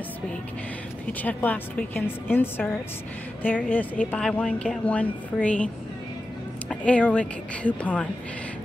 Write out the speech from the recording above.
This week, if you check last weekend's inserts, there is a buy one get one free Airwick coupon.